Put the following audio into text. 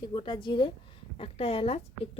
গোটা জিরে, একটা এলাচ, একটু।